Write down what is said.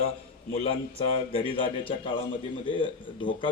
मुलांचा घरी जाण्याच्या काळामध्ये धोका.